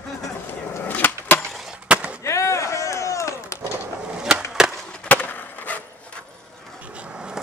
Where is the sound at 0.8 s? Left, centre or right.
Left.